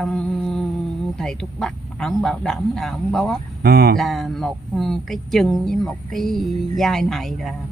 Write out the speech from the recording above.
Ông thầy thuốc bắc ổng bảo đảm là ổng bó là một cái chân với một cái vai này là.